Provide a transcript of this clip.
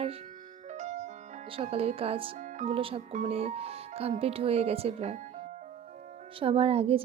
সকালের কাজগুলো সব মানে কমপ্লিট হয়ে গেছে প্রায়। সবার আগে।